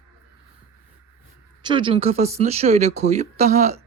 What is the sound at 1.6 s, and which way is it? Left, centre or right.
Speech, centre.